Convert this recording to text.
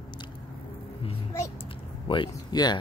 Wait. Wait. Yeah.